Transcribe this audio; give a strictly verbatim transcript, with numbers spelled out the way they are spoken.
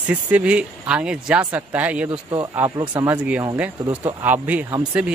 इससे भी आगे जा सकता है, ये दोस्तों आप लोग समझ गए होंगे। तो दोस्तों आप भी हमसे भी।